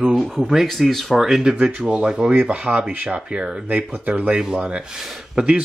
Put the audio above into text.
Who makes these for individual, like, well, we have a hobby shop here, and they put their label on it. But these